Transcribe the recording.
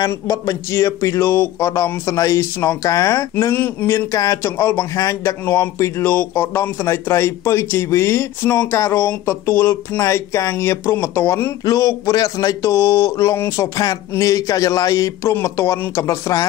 នបទបញ្ជាពីលោកឧត្តមសេនីយ៍ស្នងការ និងមានការចង្អុលបង្ហាញដឹកនាំពីលោកឧត្តមសេនីយ៍ត្រីពៅជីវី ស្នងការរងទទួលផ្នែកការងារព្រហ្មទណ្ឌ លោកវរៈសេនីយ៍ទោឡុងសុផាត នាយការិយាល័យព្រហ្មទណ្ឌកម្រិតស្រាល។